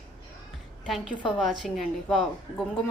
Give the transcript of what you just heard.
Thank you for watching అండి. Wow, గుమగుమ.